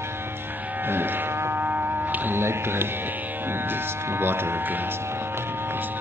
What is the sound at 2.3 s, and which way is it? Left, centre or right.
Music, right.